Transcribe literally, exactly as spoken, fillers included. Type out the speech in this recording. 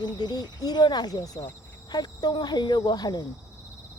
분들이 일어나셔서 활동하려고 하는.